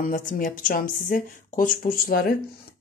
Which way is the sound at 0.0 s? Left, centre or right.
Left.